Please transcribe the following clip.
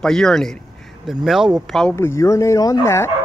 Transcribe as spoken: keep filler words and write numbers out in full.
By urinating. The male will probably urinate on that.